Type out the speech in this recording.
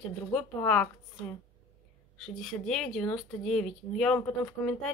А другой по акции. 69,99. Но я вам потом в комментариях.